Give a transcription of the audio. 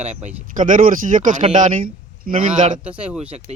करायला पाहिजे. का दरवर्षी एकच खड्डा आणि नवीन झाड? तसंही होऊ शकतं.